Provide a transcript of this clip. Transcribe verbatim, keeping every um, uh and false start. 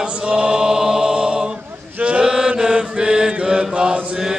Je ne fais que passer.